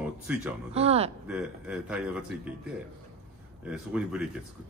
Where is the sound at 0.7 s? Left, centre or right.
Centre.